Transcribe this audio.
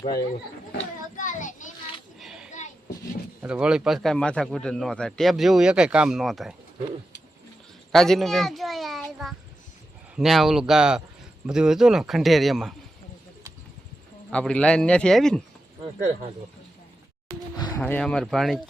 એટલે વળી પાછું કાંઈ માથાકૂટ જ ન થાય, ટેપ જેવું એકેય કામ ન થાય. કાજીનું બેન ન્યા ઓલું ગા બધું હતું ને ખંડેર, એમાં આપણી લાઈન ત્યાંથી આવી ને. અહીંયા અમારે ભાણી.